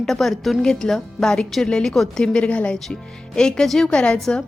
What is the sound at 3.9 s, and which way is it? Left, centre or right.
Speech, left.